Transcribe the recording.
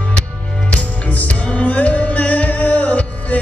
The sun will melt.